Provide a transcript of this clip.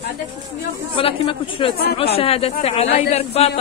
Voilà، كيما كنتو تسمعوا الشهادة تاع الله يبارك باطل.